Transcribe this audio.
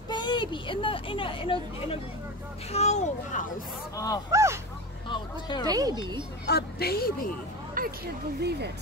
Baby in a cow house. Oh, how terrible. Baby? A baby. I can't believe it.